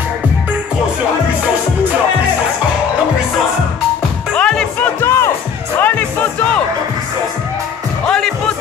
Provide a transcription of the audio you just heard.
Gros, c'est la puissance, c'est la puissance, la puissance. Oh les poteaux! Oh les poteaux! Oh les poteaux!